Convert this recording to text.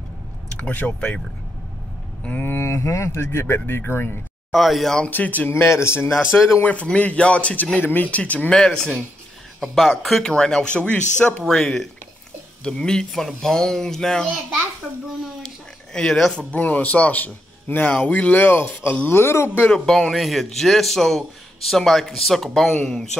What's your favorite? Mm-hmm. Let's get back to these greens. All right, y'all, I'm teaching Madison now. So it went from me, y'all teaching me, to me teaching Madison about cooking right now. So we separated the meat from the bones now. Yeah, that's for Bruno and Sasha. Yeah, that's for Bruno and Sasha. Now, we left a little bit of bone in here just so somebody can suck a bone.